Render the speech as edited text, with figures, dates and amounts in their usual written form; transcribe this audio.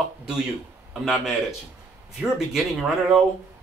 Do you. I'm not mad at you. If you're a beginning runner though,